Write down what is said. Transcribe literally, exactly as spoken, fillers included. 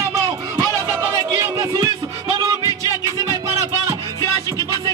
Mão. Olha só como é que eu faço isso. Mano, no beat aqui cê vai para a bala. Cê acha que você